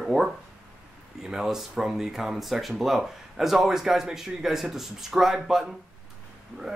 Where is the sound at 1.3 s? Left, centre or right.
Centre.